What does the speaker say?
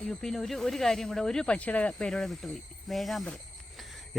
പിന്നെ ഒരു കാര്യം കൂടെ, ഒരു പക്ഷിയുടെ പേരൂടെ വിട്ടുപോയി, വേഴാമ്പൽ.